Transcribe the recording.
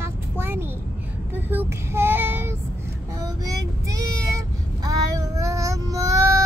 Not 20, but who cares? No big deal. I want more.